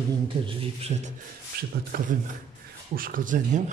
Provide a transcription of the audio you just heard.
Te drzwi przed przypadkowym uszkodzeniem.